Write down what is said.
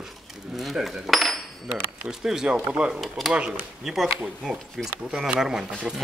Да, то есть ты взял, подложил, не подходит. Ну вот, в принципе, вот она нормальная, там просто.